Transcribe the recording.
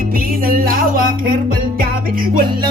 Pinalawak, herbal gamit, walang.